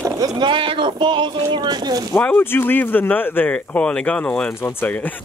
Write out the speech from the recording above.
It's Niagara Falls all over again. Why would you leave the nut there? Hold on, I got on the lens. 1 second.